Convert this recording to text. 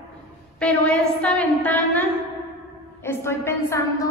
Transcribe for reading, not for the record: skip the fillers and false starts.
Pero esta ventana estoy pensando